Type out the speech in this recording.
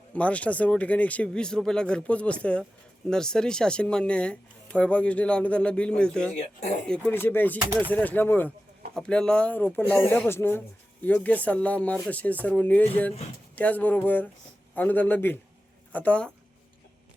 महाराष्ट्रात सर्व ठिकाणी 120 रुपयाला घरपोच बसतं. नर्सरी शासन मान्य आहे. फळबाग योजनेला अनुदानाला बिल मिळतं. 1982ची नर्सरी असल्यामुळं आपल्याला रोपं लावल्यापासून योग्य सल्ला, मार्गदर्शन, सर्व नियोजन, त्याचबरोबर अनुदानाला बिल. आता.